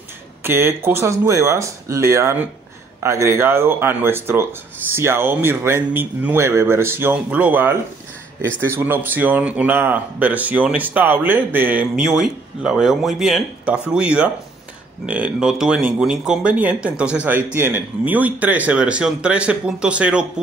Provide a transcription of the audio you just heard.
Qué cosas nuevas le han agregado a nuestro Xiaomi Redmi 9 versión global. Esta es una opción, una versión estable de MIUI, la veo muy bien, está fluida, no tuve ningún inconveniente. Entonces ahí tienen MIUI 13 versión 13.0.